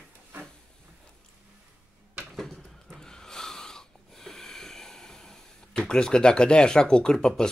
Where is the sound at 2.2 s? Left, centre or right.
Centre.